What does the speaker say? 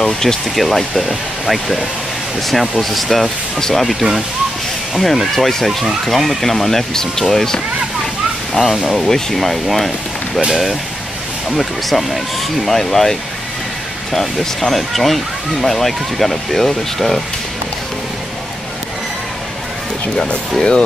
Just to get like the samples and stuff. That's what I be doing. I'm here in the toy section because I'm looking at my nephew some toys. I don't know what he might want, but I'm looking for something that he might like. This kind of joint he might like because you gotta build and stuff. But you gotta build.